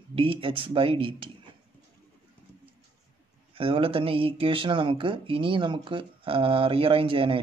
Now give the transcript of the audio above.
Dx by dt. അതുപോലെ തന്നെ ഈ ഇക്വേഷനെ നമുക്ക് റീഅറേഞ്ച് ചെയ്യാനായിട്ട്.